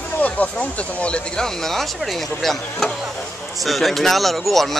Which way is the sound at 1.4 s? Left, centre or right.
Centre.